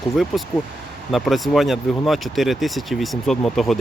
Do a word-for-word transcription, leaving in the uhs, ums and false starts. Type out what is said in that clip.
Випуску, напрацювання двигуна чотири тисячі вісімсот мотогодин.